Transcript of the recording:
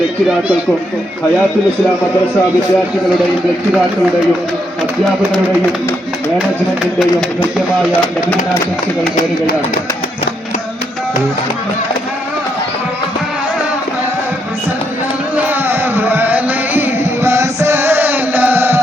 രക്ഷിതാക്കൾക്കും ഹയാത്തുൽ ഇസ്ലാം മദ്രസ വിദ്യാർത്ഥികളുടെയും രക്ഷിതാക്കളുടെയും അധ്യാപകരുടെയും മാനേജ്മെന്റിന്റെയും ഹൃദ്യമായ നബിദിനാശംസകൾ നേരുകയാണ്.